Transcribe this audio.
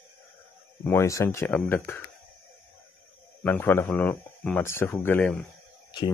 Mooy sanc ab dëkk, nang fa def lu mat sëfu gëléem ci.